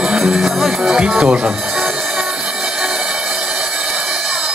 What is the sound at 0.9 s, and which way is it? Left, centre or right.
Speech, centre.